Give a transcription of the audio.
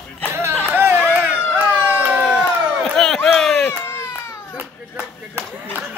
Hey!